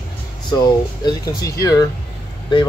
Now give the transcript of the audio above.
So as you can see here, they've